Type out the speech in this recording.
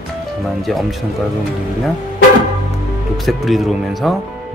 다만 이제 엄지손가락을 누르면 녹색 불이 들어오면서.